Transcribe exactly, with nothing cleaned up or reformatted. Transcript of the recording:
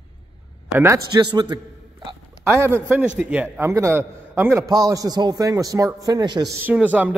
And that's just with the, I haven't finished it yet. I'm gonna, I'm gonna polish this whole thing with Smart Finish as soon as I'm done.